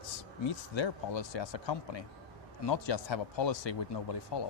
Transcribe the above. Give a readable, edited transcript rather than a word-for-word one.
meets their policy as a company, and not just have a policy which nobody follows.